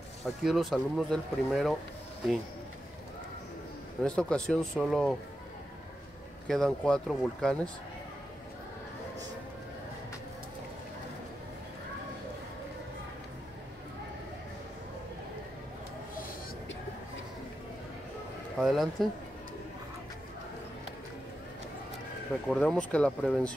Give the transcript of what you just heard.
Aquí de los alumnos del primero I. En esta ocasión solo quedan 4 volcanes. Adelante. Recordemos que la prevención